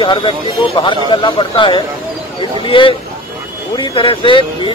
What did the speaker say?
हर व्यक्ति को बाहर निकलना पड़ता है, इसलिए पूरी तरह से।